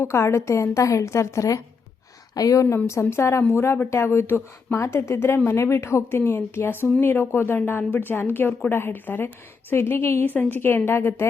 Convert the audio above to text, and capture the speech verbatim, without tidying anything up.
ಕಾಡುತ್ತೆ ಅಂತ ಹೇಳ್ತಾ ಇರ್ತಾರೆ. ಅಯ್ಯೋ, ನಮ್ಮ ಸಂಸಾರ ಮೂರಾ ಬಟ್ಟೆ ಆಗೋಯ್ತು, ಮಾತೆತ್ತಿದ್ರೆ ಮನೆ ಬಿಟ್ಟು ಹೋಗ್ತೀನಿ ಅಂತೀಯ, ಸುಮ್ಮನೆ ಇರೋ ಕೋದಂಡ ಅಂದ್ಬಿಟ್ಟು ಜಾನಕಿ ಅವ್ರು ಕೂಡ ಹೇಳ್ತಾರೆ. ಸೊ ಇಲ್ಲಿಗೆ ಈ ಸಂಚಿಕೆ ಎಂಡಾಗುತ್ತೆ.